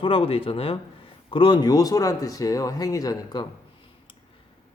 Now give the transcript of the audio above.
소라고 돼 있잖아요. 그런 요소란 뜻이에요. 행위자니까.